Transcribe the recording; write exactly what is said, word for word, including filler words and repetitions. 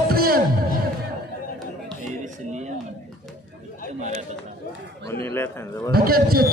बकेटचे.